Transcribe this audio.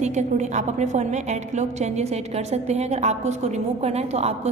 के अकॉर्डिंग आप अपने फ़ोन में add clock changes add कर सकते हैं। अगर आपको उसको रिमूव करना है तो आपको।